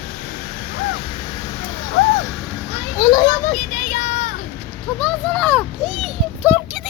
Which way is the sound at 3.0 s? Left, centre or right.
Centre.